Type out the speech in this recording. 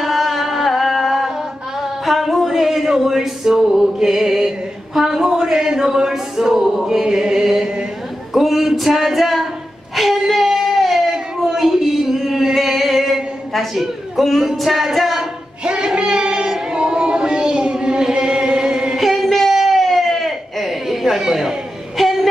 황혼의 노을 속에, 황혼의 노을 속에 꿈 찾아 헤매고 있네. 다시 꿈 찾아 헤매고 있네. 헤매, 예, 이렇게 할 거예요. 헤매.